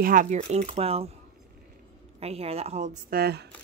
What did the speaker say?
You have your inkwell right here that holds the